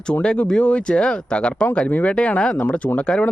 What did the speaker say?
ചൂണ്ടയൊക്കെ ഉപയോഗിച്ച് തകർപ്പം കരിമീൻ വേട്ടയാണ് നമ്മുടെ ചൂണ്ടക്കാരിവിടെ.